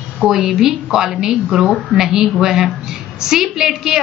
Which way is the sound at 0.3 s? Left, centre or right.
Centre.